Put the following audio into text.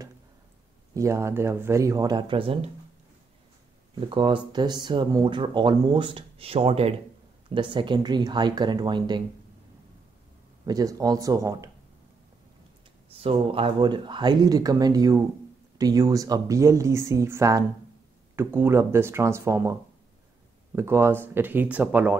Yeah, they are very hot at present because this motor almost shorted the secondary high current winding, which is also hot. So I would highly recommend you to use a BLDC fan to cool up this transformer because it heats up a lot.